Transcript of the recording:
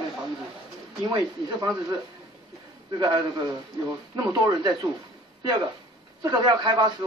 房子，因为你这房子是这个有那么多人在住。第二个，这个要开发时。